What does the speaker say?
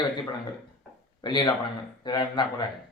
வெற்றி படங்கள், வெள்ளிவிழா படங்கள் இதெல்லாம் இருந்தால் கூட.